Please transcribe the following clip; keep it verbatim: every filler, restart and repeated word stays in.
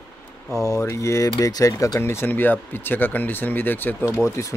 और ये back side का कंडीशन भी, आप पीछे का कंडीशन भी देख सकते हो, बहुत ही।